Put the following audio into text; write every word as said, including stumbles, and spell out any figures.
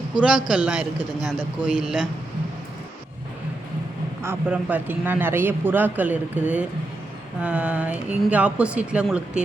புறாக்கள்லாம் இருக்குதுங்க அந்த கோயிலில். அப்புறம் பார்த்திங்கன்னா நிறைய புறாக்கள் இருக்குது. இங்கே ஆப்போசிட்டில் உங்களுக்கு.